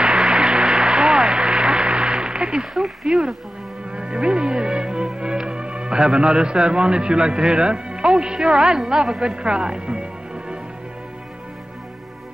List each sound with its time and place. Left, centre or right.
0.0 s a sound: right
2.7 s speech: centre
3.1 s a woman's voice: centre
3.9 s music: right
8.2 s a woman's voice: right
9.4 s music: right